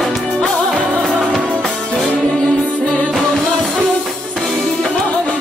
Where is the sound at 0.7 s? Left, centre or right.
Right.